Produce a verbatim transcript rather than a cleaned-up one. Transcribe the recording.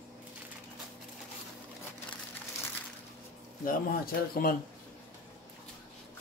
Le vamos a echar el comal.